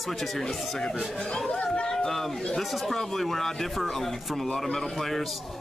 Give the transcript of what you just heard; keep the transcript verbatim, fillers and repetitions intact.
Switches here in just a second. There. Um, this is probably where I differ from a lot of metal players.